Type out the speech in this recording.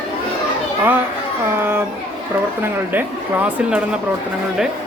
ആ പ്രവർത്തനങ്ങളുടെ, ക്ലാസ്സിൽ നടന്ന പ്രവർത്തനങ്ങളുടെ.